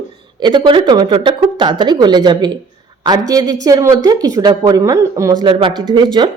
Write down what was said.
এতে করে টমেটোটা খুব তাড়াতাড়ি গলে যাবে। আর দিয়ে দিচ্ছি এর মধ্যে কিছুটা পরিমাণ মশলার বাটি ধুয়ে জল।